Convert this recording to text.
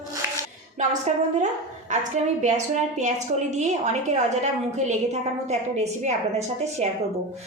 নমস্কার বন্ধুরা, আজকে আমি বেসন আর পেঁয়াজ কলি দিয়ে অনেকের অজানা মুখে লেগে থাকার মতো একটা রেসিপি আপনাদের সাথে শেয়ার করব।